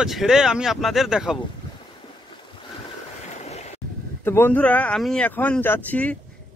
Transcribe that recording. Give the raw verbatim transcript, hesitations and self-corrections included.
ঝেড়ে আমি আপনাদের দেখাবো। তো বন্ধুরা, আমি এখন যাচ্ছি।